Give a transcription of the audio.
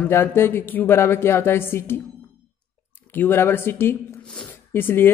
हम जानते हैं कि Q बराबर क्या होता है, CT, Q बराबर CT, इसलिए।